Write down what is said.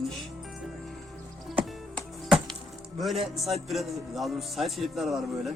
Böyle side, daha doğrusu side flipler var böyle.